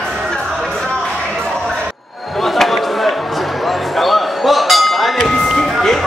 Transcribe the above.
Pô, trabalha isso que.